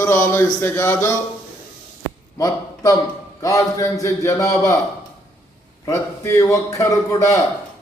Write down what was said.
ఆలోచిస్తే కాదు, మొత్తం కాన్స్టిట్యున్సీ జనాభా ప్రతి ఒక్కరు కూడా.